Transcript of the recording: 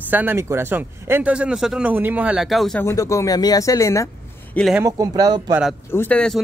Sana Mi Corazón. Entonces nosotros nos unimos a la causa junto con mi amiga Selena y les hemos comprado para ustedes.